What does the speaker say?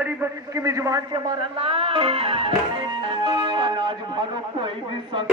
के मेजबान के मारला। अनाज भरो कोई भी संग।